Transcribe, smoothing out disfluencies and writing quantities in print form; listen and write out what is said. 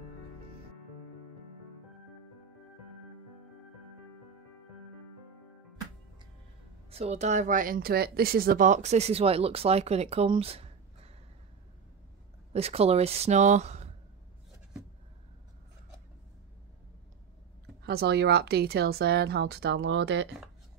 So we'll dive right into it. This is the box. This is what it looks like when it comes. This colour is snow. Has all your app details there and how to download it.